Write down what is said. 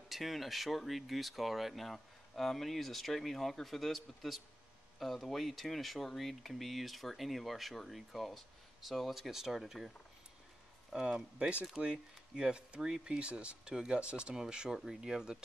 Tune a short reed goose call right now. I'm going to use a straight meat honker for this, but the way you tune a short reed can be used for any of our short reed calls. So let's get started here. Basically, you have three pieces to a gut system of a short reed. You have the